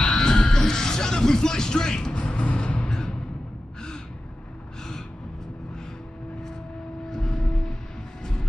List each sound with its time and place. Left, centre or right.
0.0 s music: centre
2.1 s music: left
7.1 s vehicle: centre